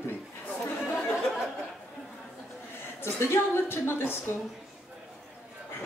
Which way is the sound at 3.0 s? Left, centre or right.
Left.